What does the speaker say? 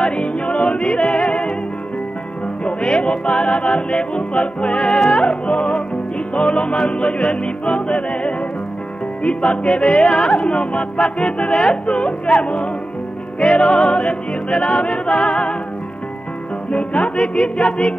Cariño lo olvidé. Yo bebo para darle gusto al cuerpo y solo mando yo en mi proceder. Y pa' que veas nomás, pa' que te des un quemo, quiero decirte la verdad. Nunca te quise a ti.